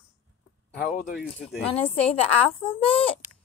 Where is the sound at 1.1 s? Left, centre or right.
Centre.